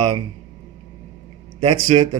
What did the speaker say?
That's it.